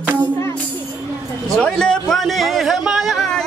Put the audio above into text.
जहिले पनि माया।